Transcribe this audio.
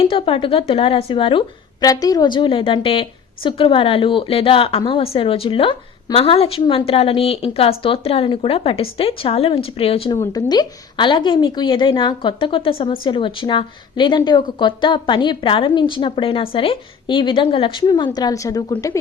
దీంతో పాటుగా తులారాశి వారు ప్రతిరోజు లేదంటే శుక్రవారాలు లేదా అమావాస్య రోజుల్లో మహాలక్ష్మి మంత్రాలని ఇంకా స్తోత్రాలను కూడా పఠిస్తే చాలా మంచి ప్రయోజనం ఉంటుంది. అలాగే మీకు ఏదైనా కొత్త కొత్త సమస్యలు వచ్చినా లేదంటే ఒక కొత్త పని ప్రారంభించినప్పుడైనా సరే ఈ విధంగా లక్ష్మీ మంత్రాలు చదువుకుంటే.